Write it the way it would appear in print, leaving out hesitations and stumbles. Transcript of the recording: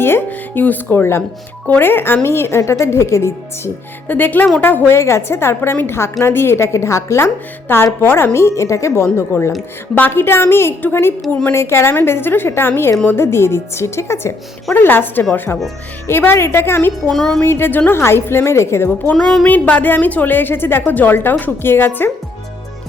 দিয়ে ইউজ করলাম, করে আমি এটাতে ঢেকে দিচ্ছি। তো দেখলাম ওটা হয়ে গেছে। তারপরে আমি ঢাকনা দিয়ে এটাকে ঢাকলাম, তারপর আমি এটাকে বন্ধ করলাম। বাকিটা আমি একটুখানি মানে ক্যারামেল বেঁচেছিলো সেটা আমি এর মধ্যে দিয়ে দিচ্ছি, ঠিক আছে? ওটা লাস্টে বসাবো। এবার এটাকে আমি 15 মিনিটের জন্য হাই ফ্লেমে রেখে দেবো। 15 মিনিট বাদে আমি চলে এসেছি, দেখো জলটাও শুকিয়ে গেছে।